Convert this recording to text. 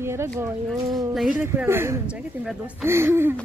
लिएर गयो। ल हिँड्दै कुरा गर्दै हुन्छ कि तिम्रा दोस्त।